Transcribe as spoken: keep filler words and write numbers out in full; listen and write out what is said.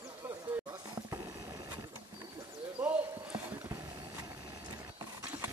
C'est bon.